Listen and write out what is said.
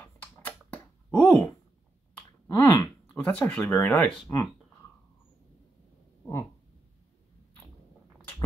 Ooh. Mmm. Oh, that's actually very nice. Mmm. Mm.